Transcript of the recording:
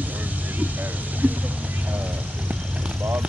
Or it's better. Bob.